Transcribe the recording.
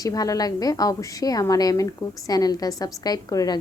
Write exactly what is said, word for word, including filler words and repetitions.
ভালো লাগবে। অবশ্যই আমার M N cook চ্যানেলটা সাবস্ক্রাইব করে রাখবেন।